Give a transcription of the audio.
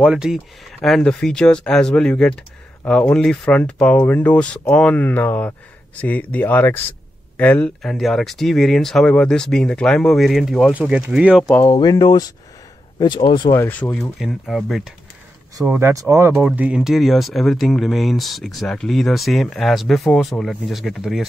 Quality and the features as well. You get only front power windows on say the RXL and the RXT variants. However, this being the Climber variant, you also get rear power windows, which also I'll show you in a bit. So that's all about the interiors. Everything remains exactly the same as before. So let me just get to the rear.